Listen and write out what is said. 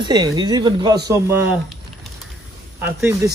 He's even got some, I think this.